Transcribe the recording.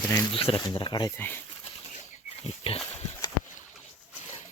आणि दुसरा पिंजरा काढायचा आहे इथं.